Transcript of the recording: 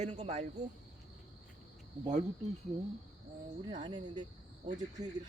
되는 거 말고? 뭐 말고 또 있어. 어, 우리는 안 했는데 어제 그 얘기를.